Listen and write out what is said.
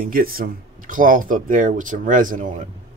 And get some cloth up there with some resin on it.